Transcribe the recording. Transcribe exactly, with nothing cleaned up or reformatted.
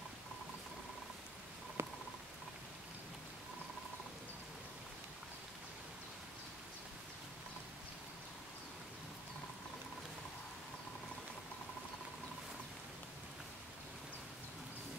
(no speech)